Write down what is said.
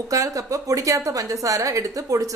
3/4 cup പൊടിക്കാത്ത പഞ്ചസാര എടുത്ത് പൊടിച്ച്.